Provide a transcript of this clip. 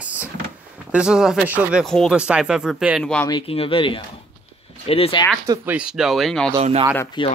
This is officially the coldest I've ever been while making a video. It is actively snowing, although not up here.